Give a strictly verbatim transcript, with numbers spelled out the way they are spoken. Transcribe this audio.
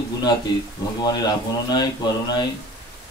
গুণাতীত, ভগবানের আপনও নাই, পরও নাই।